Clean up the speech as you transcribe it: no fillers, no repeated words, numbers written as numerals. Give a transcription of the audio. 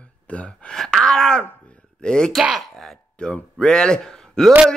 I don't really care. I don't really love.